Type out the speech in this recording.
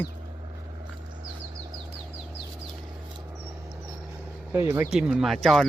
เธออย่ามากินเหมือนหมาจร